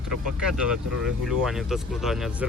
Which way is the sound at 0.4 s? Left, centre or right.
Centre.